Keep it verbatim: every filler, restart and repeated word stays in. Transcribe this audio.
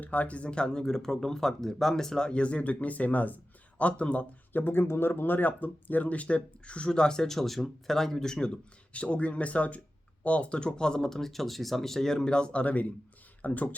Herkesin kendine göre programı farklıdır. Ben mesela yazıya dökmeyi sevmezdim. Aklımdan ya bugün bunları bunları yaptım, yarın da işte şu şu dersleri çalışırım falan gibi düşünüyordum. İşte o gün mesela o hafta çok fazla matematik çalıştıysam işte yarın biraz ara vereyim. Hani çok